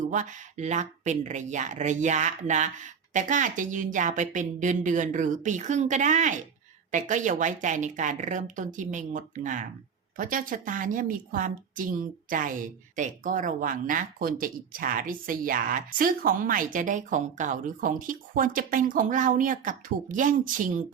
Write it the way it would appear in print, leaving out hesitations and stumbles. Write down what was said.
ว่ารักเป็นระยะระยะนะ แต่ก็อาจจะยืนยาวไปเป็นเดือนเดือนหรือปีครึ่งก็ได้ แต่ก็อย่าไว้ใจในการเริ่มต้นที่ไม่งดงาม เพราะเจ้าชะตาเนี่ยมีความจริงใจ แต่ก็ระวังนะ คนจะอิจฉาริษยา ซื้อของใหม่จะได้ของเก่าหรือของที่ควรจะเป็นของเราเนี่ยกลับถูกแย่งชิง